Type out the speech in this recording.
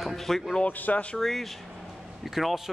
Complete with all accessories. You can also